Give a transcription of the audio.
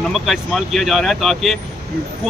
नमक का इस्तेमाल किया जा रहा है ताकि।